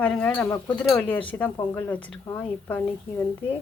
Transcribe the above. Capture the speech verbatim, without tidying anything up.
பாருங்கள், நம்ம குதிரைவாலி அரிசி தான் பொங்கல் வச்சுருக்கோம். இப்போ அன்றைக்கி வந்து.